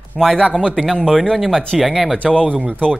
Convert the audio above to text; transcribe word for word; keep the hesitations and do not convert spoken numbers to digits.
Ngoài ra có một tính năng mới nữa nhưng mà chỉ anh em ở châu Âu dùng được thôi.